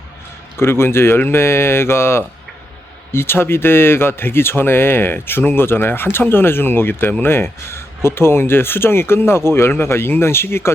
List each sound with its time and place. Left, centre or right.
0.5 s speech: left